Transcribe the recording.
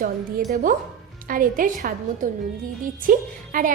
জল দিয়ে দেব। আর এতে স্বাদ মতো নুন দিয়ে দিচ্ছি। আর